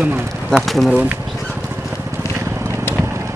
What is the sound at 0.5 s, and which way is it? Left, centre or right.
Speech, centre.